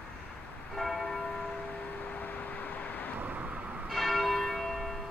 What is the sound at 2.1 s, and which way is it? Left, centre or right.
Vehicle, left.